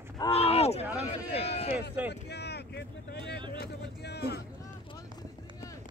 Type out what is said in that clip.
आराम से।